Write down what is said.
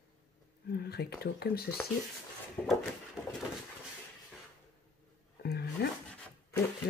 Recto comme ceci. Voilà. Et